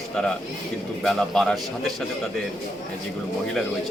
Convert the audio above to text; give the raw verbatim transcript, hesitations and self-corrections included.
তারা কিন্তু বেলা বাড়ার সাথে সাথে তাদের যেগুলো মহিলা রয়েছে।